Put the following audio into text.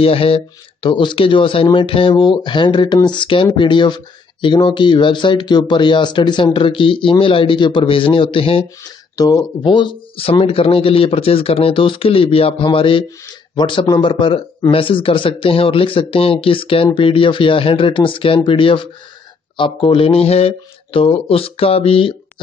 है, तो उसके जो असाइनमेंट हैं वो hand written scan PDF IGNOU की वेबसाइट के ऊपर या स्टडी सेंटर की ईमेल आईडी के ऊपर भेजने होते हैं। तो वो सबमिट करने के लिए, परचेज करने, तो उसके लिए भी आप हमारे व्हाट्सएप नंबर पर मैसेज कर सकते हैं और लिख सकते हैं कि स्कैन पीडीएफ या hand written scan PDF आपको लेनी है, तो उसका भी।